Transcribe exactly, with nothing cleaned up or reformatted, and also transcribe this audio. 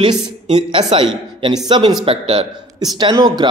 Police S I यानी sub inspector, stenographer.